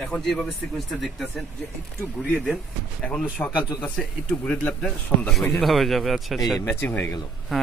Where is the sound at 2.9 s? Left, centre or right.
Centre.